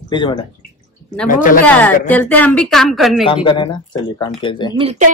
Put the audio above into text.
लीजिए मैडम, मैं ना हो चला काम करने। गया, चलते हैं हम भी काम करने के लिए। काम करने ना, चलिए काम किया जाए। मिलते हैं।